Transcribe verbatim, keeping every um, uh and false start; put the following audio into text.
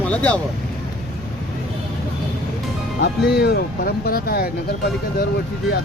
मला द्यावं. आपली परंपरा काय आहे? नगरपालिका दरवर्षी जी.